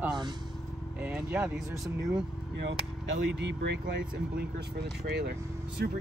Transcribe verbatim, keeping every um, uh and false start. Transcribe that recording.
Um, and yeah, these are some new, you know, L E D brake lights and blinkers for the trailer. Super